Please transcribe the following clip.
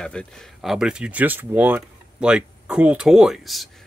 It. But if you just want like cool toys,